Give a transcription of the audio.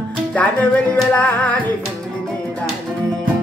Dande weli welani fundini dani.